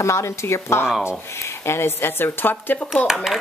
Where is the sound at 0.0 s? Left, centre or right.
Left.